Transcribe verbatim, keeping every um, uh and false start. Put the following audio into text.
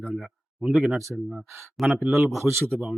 విధంగా ముందుకు నడిచే మన పిల్లల భవిష్యత్తు బాగుంటుంది.